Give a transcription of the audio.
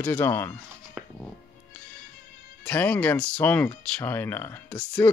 It on. Tang and Song China. The Silk.